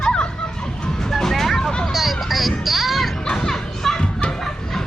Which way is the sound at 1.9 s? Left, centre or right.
Centre.